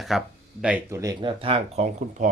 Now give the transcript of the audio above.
นะครับ ได้ตัวเลขแนวทางของคุณพ่อ